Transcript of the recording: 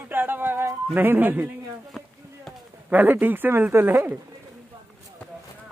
Tata bye bye. नहीं नहीं, पहले ठीक से मिल तो ले।